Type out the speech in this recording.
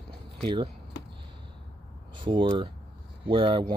Here for where I want.